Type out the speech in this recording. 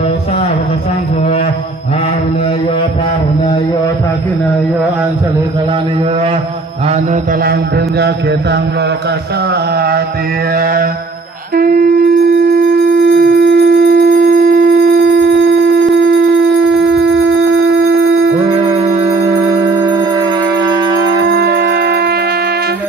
sāvakasaṅgho, āhuneyyo pāhuneyyo dakkhiṇeyyo añjalikaraṇīyo anuttaraṃ puññakkhettaṃ lokassāti.